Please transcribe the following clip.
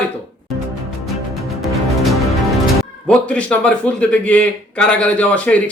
32 নম্বরে ফুল দিতে গিয়ে কারাগারে যাওয়া সেই।